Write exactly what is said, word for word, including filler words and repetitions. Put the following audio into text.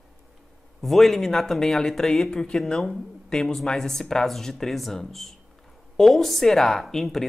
Vou eliminar também a letra E porque não temos mais esse prazo de três anos. Ou será empresa